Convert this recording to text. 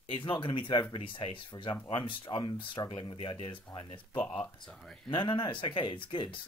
It's not going to be to everybody's taste. For example, I'm struggling with the ideas behind this, but... Sorry. No, it's okay. It's good.